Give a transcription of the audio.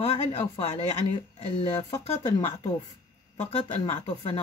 فاعل أو فاعلة، يعني فقط المعطوف، فقط المعطوف.